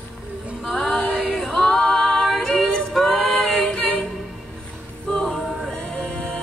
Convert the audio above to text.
My heart is breaking forever.